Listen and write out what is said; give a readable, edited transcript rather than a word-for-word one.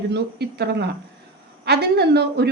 ഇത്ര നാൾ. അതിൽ നിന്ന് ഒരു